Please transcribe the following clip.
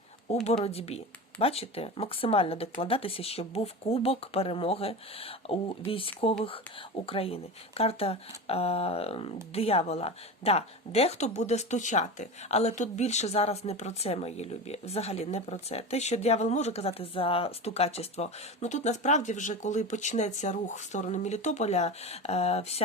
У боротьбі. Бачите, максимально докладатися, щоб був кубок перемоги у військових України. Карта диявола. Да, дехто буде стучати, але тут більше зараз не про це, мої любі. Взагалі не про це. Те, що диявол може казати за стукачество, ну тут насправді вже коли почнеться рух в сторону Мелітополя, вся.